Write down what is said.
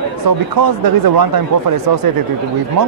So because there is a runtime profile associated with